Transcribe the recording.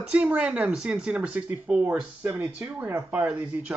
Team Random, CNC number 6472. We're going to fire these each